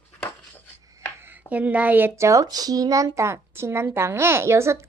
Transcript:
옛날 옛적 진한 땅에 여섯.